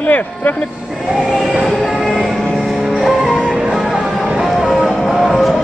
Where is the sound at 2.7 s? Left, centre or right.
Centre.